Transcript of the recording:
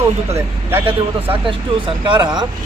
ಹೊಂದುತ್ತದೆ. ಯಾಕಂದರೆ ಇವತ್ತು ಸಾಕಷ್ಟು ಸರ್ಕಾರ.